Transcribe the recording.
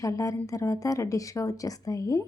చల్లారిన తర్వాత రెడ్డిష్గా వచ్చేస్తాయి.